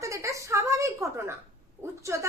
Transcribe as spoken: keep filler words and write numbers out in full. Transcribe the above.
এটা স্বাভাবিক ঘটনা। উচ্চতা।